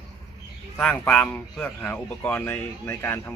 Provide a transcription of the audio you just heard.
สร้างฟาร์มเพื่อหาอุปกรณ์ในการทำ